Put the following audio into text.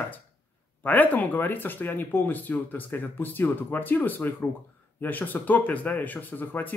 Поэтому говорится, что я не полностью, так сказать, отпустил эту квартиру из своих рук. Я еще все топис, да, я еще все захватил.